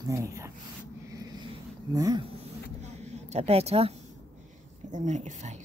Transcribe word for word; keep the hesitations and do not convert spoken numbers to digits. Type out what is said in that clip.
There you go. Now, is that better? Get them out your face.